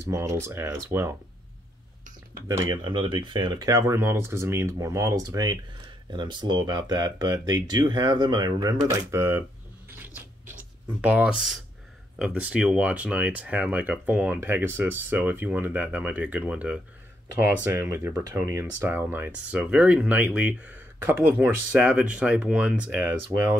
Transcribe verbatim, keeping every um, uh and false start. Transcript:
Models as well. Then again, I'm not a big fan of cavalry models because it means more models to paint, and I'm slow about that, but they do have them, and I remember like the boss of the Steel Watch Knights had like a full-on Pegasus, so if you wanted that, that might be a good one to toss in with your Bretonnian style knights. So very knightly, couple of more savage type ones as well.